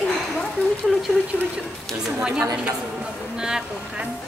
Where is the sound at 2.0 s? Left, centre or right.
Centre.